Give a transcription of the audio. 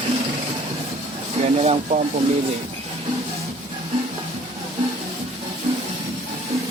Kaya na lang po ang pumili.